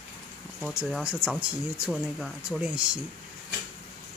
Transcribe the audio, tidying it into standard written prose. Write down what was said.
我主要是着急做练习。